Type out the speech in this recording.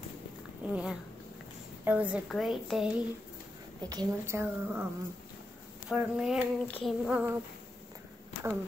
Yeah, it was a great day. We came up to, Ferdman came up.